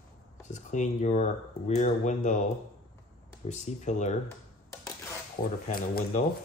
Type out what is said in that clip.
Just clean your rear window, your C-pillar quarter panel window.